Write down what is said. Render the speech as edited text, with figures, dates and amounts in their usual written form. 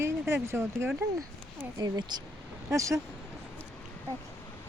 Ne kadar güzel oldu, gördün mü? Evet. Evet. Nasıl? Evet.